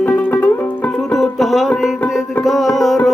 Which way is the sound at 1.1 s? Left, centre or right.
Centre.